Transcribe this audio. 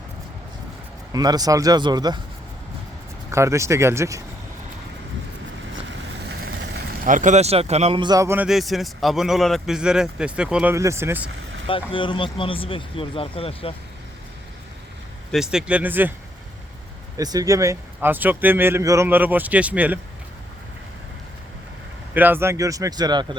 Bunları salacağız orada. Kardeş de gelecek. Arkadaşlar, kanalımıza abone değilseniz abone olarak bizlere destek olabilirsiniz. Like ve yorum atmanızı bekliyoruz arkadaşlar. Desteklerinizi esirgemeyin. Az çok demeyelim, yorumları boş geçmeyelim. Birazdan görüşmek üzere arkadaşlar.